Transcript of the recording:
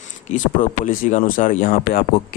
कि इस पॉलिसी के अनुसार यहाँ पे आपको।